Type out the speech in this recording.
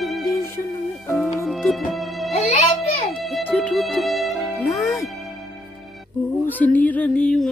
Hindi siya nang ano to. 11. What you do to? Nine. Oh, sinira niya yung